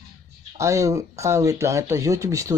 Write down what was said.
Ay, wait lang. Ito, YouTube Studio.